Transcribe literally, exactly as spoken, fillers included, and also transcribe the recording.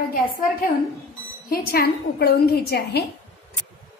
गॅसवर ठेवून हे छान उकळवून घ्यायचे आहे.